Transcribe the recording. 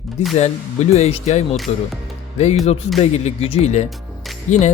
Dizel Blue HDI motoru ve 130 beygirlik gücü ile yine.